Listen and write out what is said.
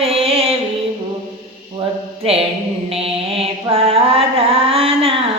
ವಿಭು ಒತ್ತೆಣ್ಣೆ ಪಾದಾನ.